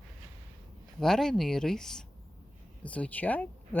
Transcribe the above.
Варений рис, звичайний.